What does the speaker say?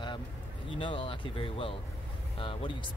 You know Al Ahly very well. What do you expect?